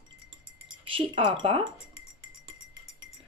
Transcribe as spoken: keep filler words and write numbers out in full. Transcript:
și apa.